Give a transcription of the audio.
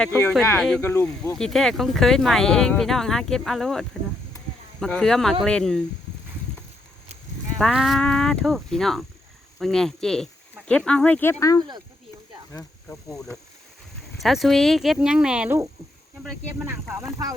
ของเพิ่นเอง อยู่กระลุ่มพวก ที่แท้ของเคยใหม่เองพี่น้องหาเก็บเอาโลดเพิ่นว่า มะเขือหมักเล่น ป้าโทพี่น้อง ว่าไงเจ๊เก็บเอาเฮ้ยเก็บเอา นะเขาพูดเลย สาวซุยเก็บยังแน่ลูก ยังบ่ได้เก็บมาหนังเผามันเผา